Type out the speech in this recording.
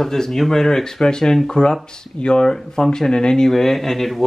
If this numerator expression corrupts your function in any way and it